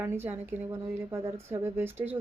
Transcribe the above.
आणि जानकीने बनवलेले पदार्थ सगळे वेस्टेज.